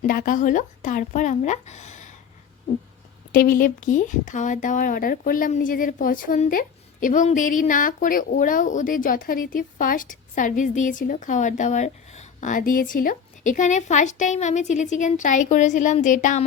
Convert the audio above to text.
ডাকা হলো। তারপর আমরা টেবিলে গিয়ে খাবার দাবার অর্ডার করলাম নিজেদের পছন্দের, এবং দেরি না করে ওরাও ওদের যথারীতি ফার্স্ট সার্ভিস দিয়েছিল, খাবার দাবার দিয়েছিল। এখানে ফার্স্ট টাইম আমি chilli chicken try করেছিলাম, যেটা।